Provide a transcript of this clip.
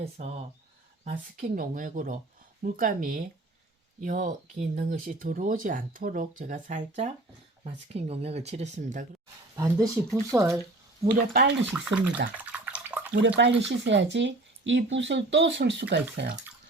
그래서 마스킹 용액으로 물감이 여기 있는 것이 들어오지 않도록 제가 살짝 마스킹 용액을 칠했습니다. 반드시 붓을 물에 빨리 씻습니다. 물에 빨리 씻어야지 이 붓을 또 쓸 수가 있어요.